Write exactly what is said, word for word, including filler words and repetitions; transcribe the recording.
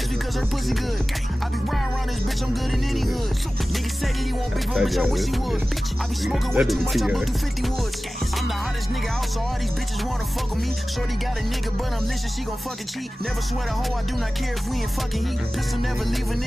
Because her pussy good. I be riding around this bitch, I'm good in any hood. Niggas say that he won't be, but bitch, I wish he would. I be smoking way too much, I blow through fifty woods. I'm the hottest nigga out, so all these bitches wanna fuck with me. Shorty got a nigga, but I'm listening, she gon' fucking cheat. Never sweat a hoe, I do not care if we in fucking heat. Pistol never leave a nigga.